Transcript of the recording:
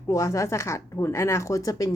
กลัวว่าจะขาดทุนอนาคตจะเป็น